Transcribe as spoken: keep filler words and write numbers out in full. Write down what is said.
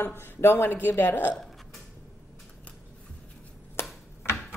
Don't want to give that up.